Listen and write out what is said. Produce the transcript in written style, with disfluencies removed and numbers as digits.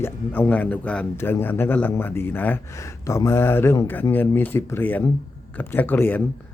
ยันเอางานเอาการการงานท่านกำลังมาดีนะ ต่อมาเรื่องของการเงินมี10เหรียญกับแจ็คเหรียญ